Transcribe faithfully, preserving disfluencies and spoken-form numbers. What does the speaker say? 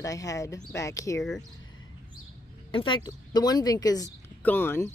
I had back here. In fact, the one Vinca's gone.